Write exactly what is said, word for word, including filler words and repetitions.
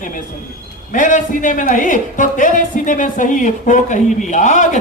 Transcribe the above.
में सही, मेरे सीने में नहीं तो तेरे सीने में सही, हो कहीं भी आग.